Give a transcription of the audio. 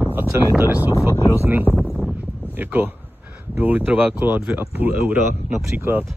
A ceny tady jsou fakt hrozný. Jako dvoulitrová kola 2,5 eura například.